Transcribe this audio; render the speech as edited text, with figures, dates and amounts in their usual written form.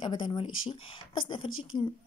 ابدا ولا إشي، بس بدي افرجيك.